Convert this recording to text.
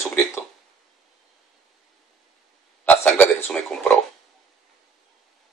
Jesucristo. La sangre de Jesús me compró.